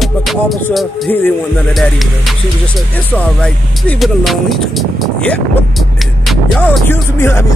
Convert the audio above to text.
But the officer, he didn't want none of that either. She was just like, it's all right, leave it alone. Yeah, y'all accusing me. I mean,